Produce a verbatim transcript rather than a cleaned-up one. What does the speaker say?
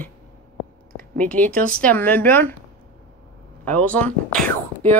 Mitt lite stemme, Bjørn. Er jo sånn. Bjørn.